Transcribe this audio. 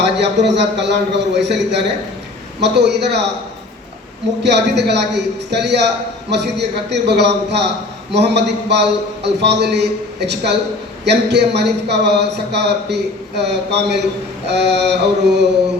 ಹಾಜಿ ಅಬ್ದುಲ್ ರಜಾಕ್ ಕಲ್ಯಾಣ್ರವರು ವಹಿಸಲಿದ್ದಾರೆ. ಮತ್ತು ಇದರ ಮುಖ್ಯ ಅತಿಥಿಗಳಾಗಿ ಸ್ಥಳೀಯ ಮಸೀದಿಯ ಖತೀಬ್ಗಳಾದಂಥ ಮೊಹಮ್ಮದ್ ಇಕ್ಬಾಲ್ ಅಲ್ ಫಾದಲಿ ಎಚ್ಕಲ್, MK Manif Saqafi Kamil ಅವರು.